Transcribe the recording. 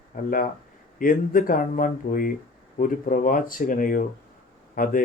അല്ല, എന്ത് കാണ്മാൻ പോയി? ഒരു പ്രവാചകനെയോ? അതെ.